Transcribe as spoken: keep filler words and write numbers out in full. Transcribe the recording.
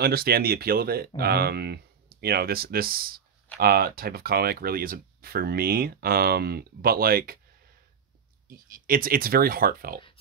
Understand the appeal of it. Mm-hmm. Um, you know, this this uh, type of comic really isn't for me. Um, but like, it's it's very heartfelt.